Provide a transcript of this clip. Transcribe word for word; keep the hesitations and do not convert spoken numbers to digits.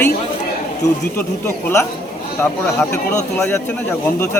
জুতো টুতো খোলা, তারপরে হাতে করেও তোলা যাচ্ছে না, যা গন্ধ।